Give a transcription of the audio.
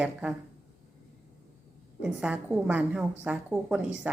บค่ะ เป็นสาคูบ้านเฮาสาคูคนอีสาน